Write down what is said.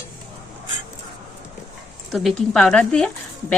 তো baking powder দিয়ে।